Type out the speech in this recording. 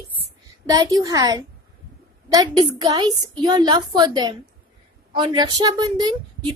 That you had that disguise your love for them. On Rakshabandhan, you